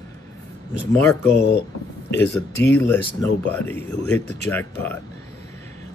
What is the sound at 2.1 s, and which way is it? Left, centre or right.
Speech, centre.